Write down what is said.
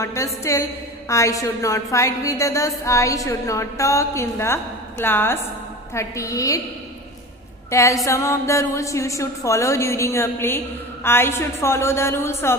Steal. I should not fight with others. I should not talk in the class. 38. Tell some of the rules you should follow during a play. I should follow the rules of